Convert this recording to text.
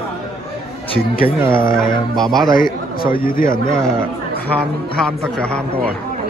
前景啊麻麻地，所以啲人咧慳慳得就慳多啊。